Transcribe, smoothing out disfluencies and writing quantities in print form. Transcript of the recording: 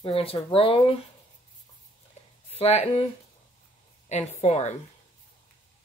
We're going to roll, flatten, and form.